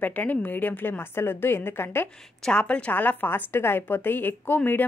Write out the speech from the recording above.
పెట్టండి. Medium flame అస్సలు వద్దు, ఎందుకంటే చేపలు చాలా ఫాస్ట్గా అయిపోతాయి. ఎక్కువ మీడియం